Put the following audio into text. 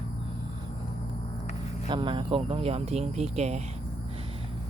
ถ้ามาคงต้องยอมทิ้งพี่แก